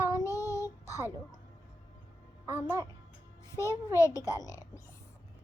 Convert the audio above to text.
অনেক ভালো, আমার ফেভারিট গানের মিস।